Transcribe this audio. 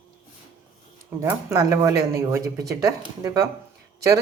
ഇത് നല്ലപോലെ ഒന്ന് യോജിപ്പിച്ചിട്ട് ഇതിപ്പം ചെറു